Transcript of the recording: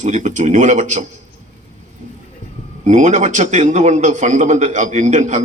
സൂചിപ്പിച്ചു, ന്യൂനപക്ഷത്തെ എന്തുകൊണ്ട് fundamental Indian.